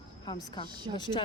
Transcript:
Chamska.